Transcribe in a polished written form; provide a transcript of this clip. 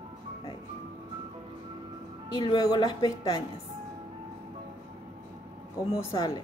Ahí. Y luego las pestañas. Cómo sale.